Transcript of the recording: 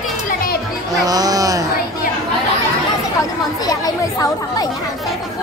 Là đẹp. Rồi. Chúng ta sẽ có những món gì ạ? Ngày 16 tháng 7 nhà hàng sẽ phục vụ.